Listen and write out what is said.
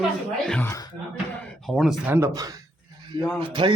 I want to stand up. Yeah. Thigh.